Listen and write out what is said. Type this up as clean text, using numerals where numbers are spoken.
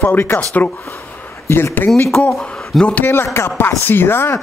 Fabry Castro, y el técnico no tiene la capacidad.